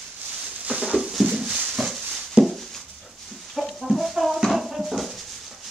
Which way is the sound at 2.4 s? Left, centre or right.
Centre.